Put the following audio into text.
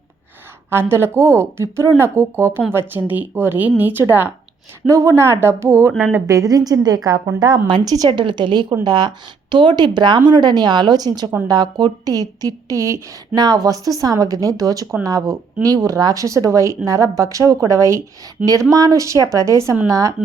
అందులకు విప్రునకు కోపం వచ్చింది. ఓరి నీచుడా, నువ్వు నా డబ్బు నన్ను బెదిరించిందే కాకుండా మంచి చెడ్డలు తెలియకుండా తోటి బ్రాహ్మణుడని ఆలోచించకుండా కొట్టి తిట్టి నా వస్తు సామగ్రిని దోచుకున్నావు. నీవు రాక్షసుడివై నరభక్షకుడవై నిర్మానుష్య ప్రదేశమున.